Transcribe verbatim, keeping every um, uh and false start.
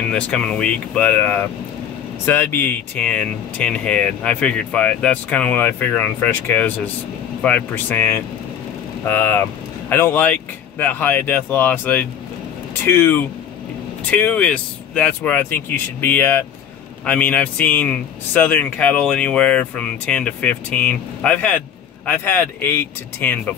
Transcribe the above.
This coming week, but uh, so that'd be ten, ten head. I figured five. That's kind of what I figure on fresh cows is five percent. Uh, I don't like that high a death loss. I, two, two is, that's where I think you should be at. I mean, I've seen southern cattle anywhere from ten to fifteen. I've had I've had eight to ten before.